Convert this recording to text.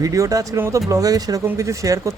ভিডিওটা আজকের মতো ব্লগে সেরকম কিছু শেয়ার করতে।